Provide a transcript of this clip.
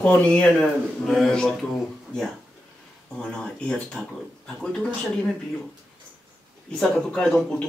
Ko nije, ne. Nema tu. Ja. Ona, i eto tako, tako je to u naše vrijeme bilo. I sad kako kaže dom kulture,